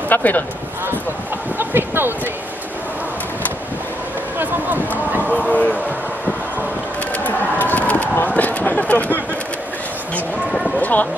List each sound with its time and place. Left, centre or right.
0.1 s speech: left
1.6 s speech: right
4.4 s a sound: right
5.5 s speech: left
7.2 s a sound: left
10.8 s speech: left